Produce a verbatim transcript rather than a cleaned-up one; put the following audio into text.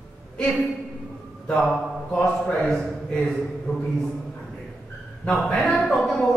If the cost price is rupees hundred. Now when I am talking about